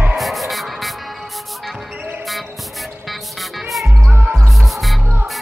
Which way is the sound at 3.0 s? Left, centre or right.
Centre.